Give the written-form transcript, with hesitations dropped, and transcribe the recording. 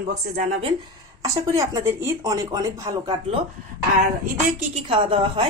বক্সে জানাবেন। আশা করি আপনাদের ঈদ অনেক অনেক ভালো কাটলো। আর ঈদে কি কি খাওয়া দাওয়া হয়?